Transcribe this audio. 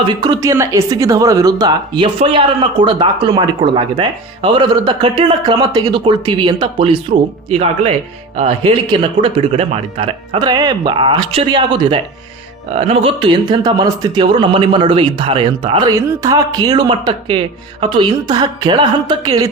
ವಿಕೃತಿಯನ್ನ ಎಸಗಿದವರ ವಿರುದ್ಧ ಎಫ್ಐಆರ್ ಅನ್ನ ಕೂಡ ದಾಖಲು ಮಾಡಿಕೊಳ್ಳಲಾಗಿದೆ. ಅವರ ವಿರುದ್ಧ ಕಠಿಣ ಕ್ರಮ ತೆಗೆದುಕೊಳ್ತೀವಿ ಅಂತ ಪೊಲೀಸರು ಈಗಾಗಲೇ ಹೇಳಿಕೆಯನ್ನು ಕೂಡ ಬಿಡುಗಡೆ ಮಾಡಿದ್ದಾರೆ. ಆದರೆ ಆಶ್ಚರ್ಯ ಆಗೋದಿದೆ. ನಮಗೆ ಗೊತ್ತು ಎಂತೆಂಥ ಮನಸ್ಥಿತಿಯವರು ನಮ್ಮ ನಿಮ್ಮ ನಡುವೆ ಇದ್ದಾರೆ ಅಂತ. ಆದರೆ ಇಂತಹ ಕೀಳು ಮಟ್ಟಕ್ಕೆ ಅಥವಾ ಇಂತಹ ಕೆಳ ಹಂತಕ್ಕೆ.